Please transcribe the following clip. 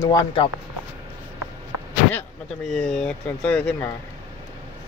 นวลกับ เนี้ยมันจะมีเซ็นเซอร์ขึ้นมา